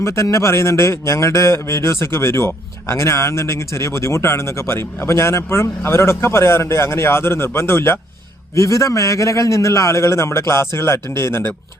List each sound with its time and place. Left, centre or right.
0.0 s a man's voice: left